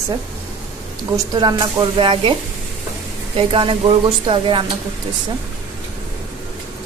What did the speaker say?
গোশত রান্না করবে আগে, এই কারণে গরু গোশত আগে রান্না করতেছে।